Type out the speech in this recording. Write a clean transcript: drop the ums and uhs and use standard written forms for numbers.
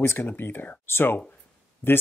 Always going to be there. So this